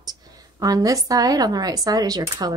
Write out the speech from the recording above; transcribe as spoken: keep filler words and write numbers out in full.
On this side, on the right side, is your color.